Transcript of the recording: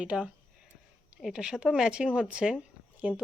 এটার সাথেও ম্যাচিং হচ্ছে, কিন্তু।